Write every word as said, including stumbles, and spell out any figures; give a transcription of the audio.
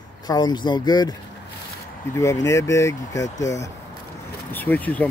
Column's no good. You do have an airbag. You got uh, the switches on.